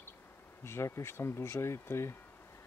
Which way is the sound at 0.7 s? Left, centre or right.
Left.